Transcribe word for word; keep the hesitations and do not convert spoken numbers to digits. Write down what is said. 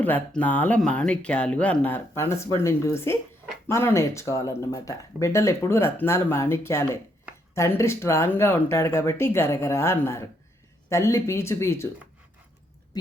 రత్నాల మాణిక్యాలు అన్నారు. పనసపండుని చూసి మనం నేర్చుకోవాలన్నమాట. బిడ్డలు ఎప్పుడూ రత్నాల మాణిక్యాలే. తండ్రి స్ట్రాంగ్గా ఉంటాడు కాబట్టి గరగర అన్నారు. తల్లి పీచు పీచు.